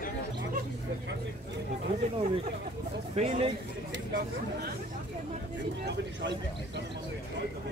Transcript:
Felix.